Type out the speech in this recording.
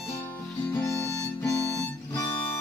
(no speech)